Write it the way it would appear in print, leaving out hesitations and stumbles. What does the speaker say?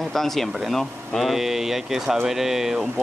Están siempre, ¿no? Y hay que saber un poco.